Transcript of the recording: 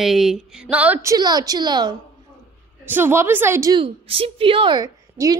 No, chill out, chill out. So what must I do? CPR. Do you